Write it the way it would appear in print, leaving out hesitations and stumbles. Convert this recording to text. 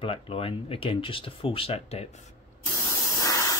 Black line, again just to force that depth.